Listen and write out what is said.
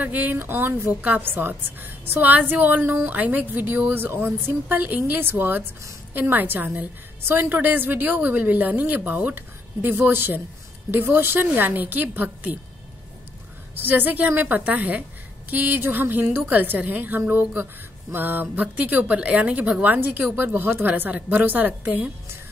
Again on Vocab Thoughts. So as you all know, I make videos on simple English words in my channel. So in today's video we will be learning about devotion. Devotion यानी कि भक्ति। So जैसे कि हमें पता है कि जो हम हिंदू कल्चर हैं, हम लोग भक्ति के ऊपर यानी कि भगवान जी के ऊपर बहुत भरोसा रखते हैं।